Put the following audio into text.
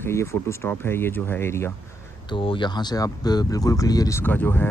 ये photo stop है, ये जो है एरिया, तो यहाँ से आप बिल्कुल क्लियर इसका जो है।